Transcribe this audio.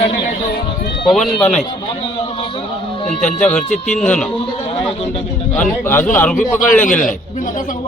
पवन बानाईत आणि त्यांच्या घरचे तीन जण आणि अजून आरोपी पकडले गेले नाहीत.